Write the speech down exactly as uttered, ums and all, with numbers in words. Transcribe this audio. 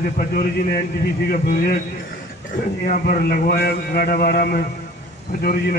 पचौरी जी ने N T P C का project यहाँ पर लगवाया गाड़ाबाड़ा में, पचौरी जी ने।